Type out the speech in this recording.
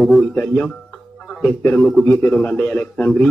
Italien, e sera nokku biyeteeɗo ngannduɗaa e Alexandrie.